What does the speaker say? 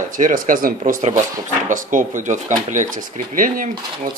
Теперь рассказываем про стробоскоп. Стробоскоп идет в комплекте с креплением, вот.